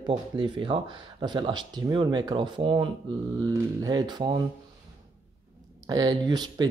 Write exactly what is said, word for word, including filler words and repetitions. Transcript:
Ports اللي فيها راه فيها ال HDMI والميكروفون، ال headphone، ال U S B.